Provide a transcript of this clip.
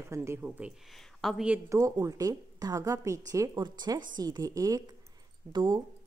फंदे हो गए। अब ये 2 उल्टे, धागा पीछे और 6 सीधे, 1 2।